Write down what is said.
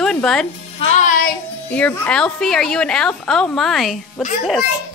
Doing, bud? Hi. You're Elfie? Are you an elf? Oh my. What's this?